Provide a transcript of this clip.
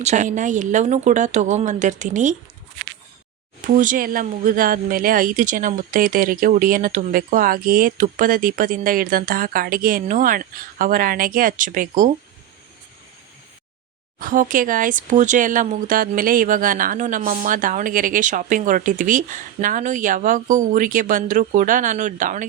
ಕಾಯಿನ ಎಲ್ಲವನ್ನೂ ಕೂಡ ತೊಗೊಂಬಂದಿರ್ತೀನಿ. ಪೂಜೆ ಎಲ್ಲ ಮುಗಿದಾದ್ಮೇಲೆ 5 ಜನ ಮುತ್ತೈದೆಯರಿಗೆ ಉಡಿಯನ್ನು ತುಂಬಬೇಕು. ಹಾಗೆಯೇ ತುಪ್ಪದ ದೀಪದಿಂದ ಹಿಡಿದಂತಹ ಕಾಡಿಗೆಯನ್ನು ಅವರ ಹಣೆಗೆ ಹಚ್ಚಬೇಕು. ಓಕೆ ಗಾಯ್ಸ್, ಪೂಜೆ ಎಲ್ಲ ಮುಗ್ದಾದ್ಮೇಲೆ ಇವಾಗ ನಾನು ನಮ್ಮಮ್ಮ ದಾವಣಗೆರೆಗೆ ಶಾಪಿಂಗ್ ಹೊರಟಿದ್ವಿ. ನಾನು ಯಾವಾಗ ಊರಿಗೆ ಬಂದರೂ ಕೂಡ ನಾನು ದಾವಣಗೆರೆ.